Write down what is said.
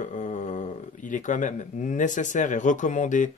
Il est quand même nécessaire et recommandé.